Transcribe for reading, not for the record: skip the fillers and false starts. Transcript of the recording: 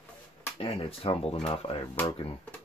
And it's tumbled enough I have broken